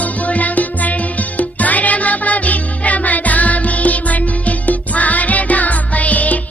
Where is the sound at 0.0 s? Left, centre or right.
Left.